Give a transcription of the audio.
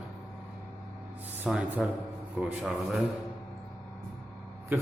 Sanitar qovşağıdır.